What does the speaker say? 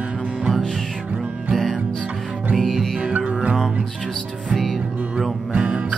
A mushroom dance, meteor wrongs just to feel romance.